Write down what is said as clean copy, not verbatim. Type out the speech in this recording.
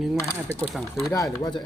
ลิงก์ไว้ให้ไปกดสั่งซื้อได้หรือว่าจะ